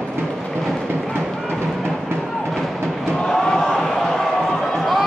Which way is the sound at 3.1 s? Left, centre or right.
Left.